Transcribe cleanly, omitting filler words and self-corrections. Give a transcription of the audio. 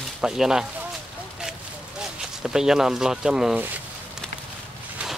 Paj iab na, cov paj iab no nplog coj mus.